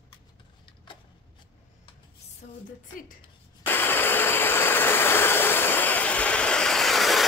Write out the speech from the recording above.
So that's it.